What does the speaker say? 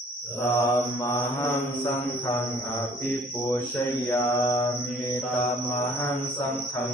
Tamahaṃ saṅghaṃ abhipūjayāmi. Tamahaṃ saṅghaṃ